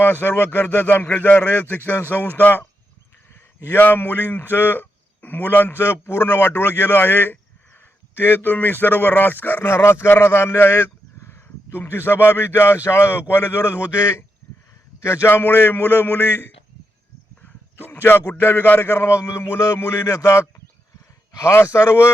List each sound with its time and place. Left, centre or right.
0.0 s a man's voice: left
1.0 s a man's voice: left
3.7 s a man's voice: left
5.8 s a man's voice: left
9.6 s a man's voice: left
11.2 s a sound: left
11.7 s a man's voice: left
15.3 s a man's voice: left
17.8 s a man's voice: left
18.9 s a man's voice: left
19.5 s a man's voice: left
20.1 s speech: left
21.5 s a man's voice: left